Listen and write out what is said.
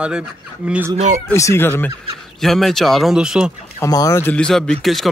हमारे mini zoo में इसी घर में। यह मैं चाह रहा हूँ दोस्तों हमारा जल्दी से बिग केज।